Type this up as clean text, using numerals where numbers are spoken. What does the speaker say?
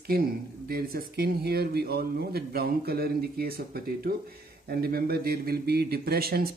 Skin. There is a skin here, we all know that brown color in the case of potato, and remember there will be depressions.